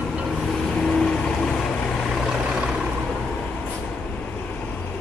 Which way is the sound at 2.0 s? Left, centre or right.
Centre.